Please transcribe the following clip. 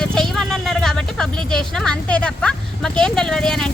చెయ్యమని అన్నారు కాబట్టి పబ్లిష్ చేసినాం, అంతే తప్ప మాకేం తెలియదు అని.